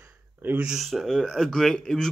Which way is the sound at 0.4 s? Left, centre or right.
Right.